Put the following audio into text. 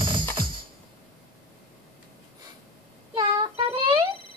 やったね。